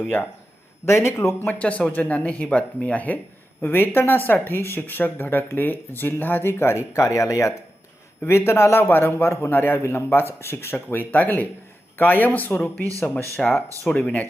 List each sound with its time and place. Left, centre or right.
0.9 s a man's voice: left
1.5 s speech: centre; by 7.5 s left
8.3 s a man's voice: left
10.9 s speech: left